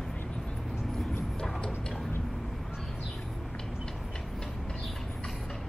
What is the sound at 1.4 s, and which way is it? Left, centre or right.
Tick-tock, centre.